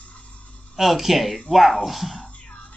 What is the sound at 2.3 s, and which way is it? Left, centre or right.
Music, left.